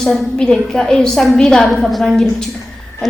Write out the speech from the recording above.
Bir dakika. Eyüp, sen bir daha bir kapıdan girip çık. Hani